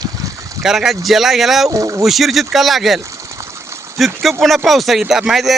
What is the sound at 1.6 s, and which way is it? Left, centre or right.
Speech, right.